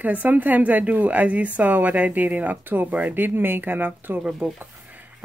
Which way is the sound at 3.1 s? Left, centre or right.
Right.